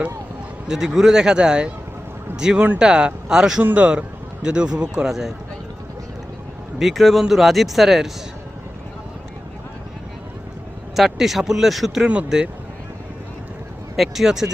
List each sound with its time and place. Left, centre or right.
0.7 s a man's voice: centre
3.6 s a man's voice: right; by 5.3 s centre
6.7 s speech: centre
10.9 s speech: centre
12.0 s a man's voice: centre
13.9 s speech: centre